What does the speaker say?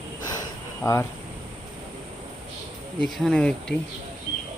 আর এখানেও একটি।